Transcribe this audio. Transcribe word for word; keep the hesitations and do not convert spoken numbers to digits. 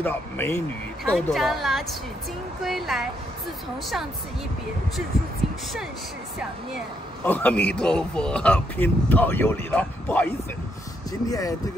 到美女豆豆唐长老取经归来，自从上次一别，至如今甚是想念。阿弥陀佛，贫道有礼了，不好意思，今天这个。